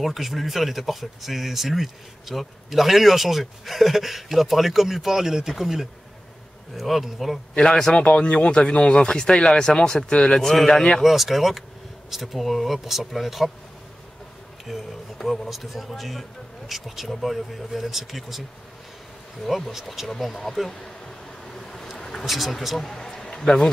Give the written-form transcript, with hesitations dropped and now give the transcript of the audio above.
Rôle que je voulais lui faire, il était parfait. C'est lui, tu vois. Il a rien eu à changer. Il a parlé comme il parle, il a été comme il est. Et ouais, donc voilà. Et là récemment, par Niro, on t'a vu dans un freestyle, là récemment, la semaine dernière. Ouais, à Skyrock. C'était pour sa planète rap. Et donc ouais, voilà, c'était vendredi. Donc je suis parti là-bas, il y avait LMC Click aussi. Et ouais, bah, je suis parti là-bas, on a rappé. Hein. Aussi simple que ça. Bah,